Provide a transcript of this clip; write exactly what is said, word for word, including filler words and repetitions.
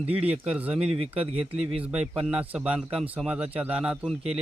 दीड एकर जमीन विकत घेतली. वीस बाय पन्नासचं बांधकाम समाजाच्या दानातून केले.